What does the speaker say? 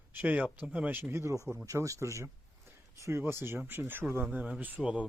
Şey yaptım. Hemen şimdi hidroforumu çalıştıracağım. Suyu basacağım. Şimdi şuradan da hemen bir su alalım.